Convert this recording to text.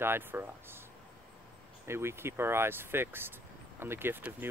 Died for us. May we keep our eyes fixed on the gift of new